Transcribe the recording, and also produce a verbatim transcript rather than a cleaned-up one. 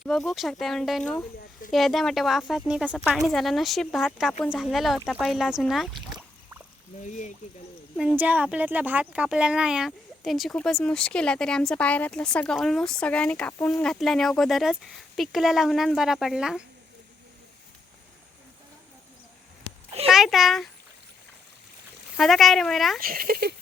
बघू शकताय मंडळींनो, येद्या मोठ्या वाफात नाही कसं पाणी झालं. नशीब भात कापून झालेला होता पहिला जुना. म्हणजे आपल्यातला भात कापलेला नाही आहे, त्यांची खूपच मुश्किल आहे. तरी आमच्या पायऱ्यातलं सगळं ऑलमोस्ट सगळ्यांनी कापून घातल्याने अगोदरच पिकलेला हुनान बरा पडला. काय ता आता काय रे मयरा?